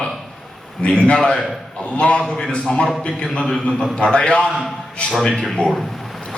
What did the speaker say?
നിങ്ങളെ അള്ളാഹുവിന് സമർപ്പിക്കുന്നതിൽ നിന്ന് തടയാൻ ശ്രമിക്കുമ്പോൾ.